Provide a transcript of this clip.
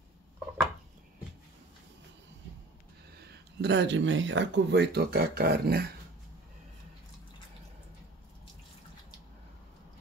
Dragii mei, acum voi toca carnea.